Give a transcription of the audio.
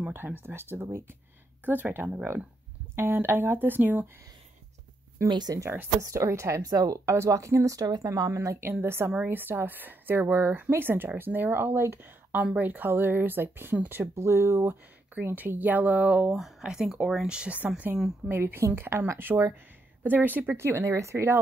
More times the rest of the week because it's right down the road. And I got this new mason jar, so story time. So I was walking in the store with my mom, and like in the summery stuff, there were mason jars, and they were all like ombre colors, like pink to blue, green to yellow, I think orange to something, maybe pink, I'm not sure. But they were super cute, and they were $3.